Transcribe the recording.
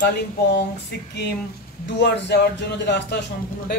কালিম্পং, সিকিম, ডুয়ার্স যাওয়ার জন্য যে রাস্তা সম্পূর্ণটাই।